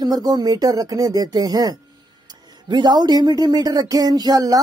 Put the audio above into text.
को मीटर रखने देते हैं। Without humidity metre रखें इंशाल्लाह।